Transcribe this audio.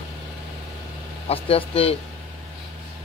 আস্তে আস্তে।